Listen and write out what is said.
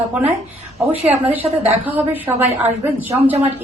স্থাপনায়। অবশ্যই আপনাদের সাথে দেখা হবে, সবাই আসবেন, জমজমাট।